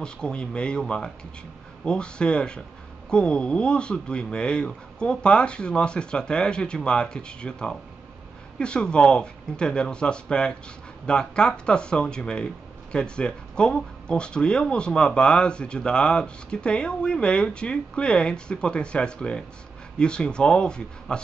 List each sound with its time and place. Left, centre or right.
0.0 s speech: centre